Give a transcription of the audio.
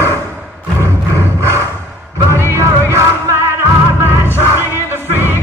Buddy, you're a young man, hard man, shouting in the street.